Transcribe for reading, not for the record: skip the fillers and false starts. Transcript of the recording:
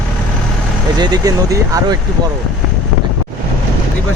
এই যে এদিকে নদী আরও একটু বড়।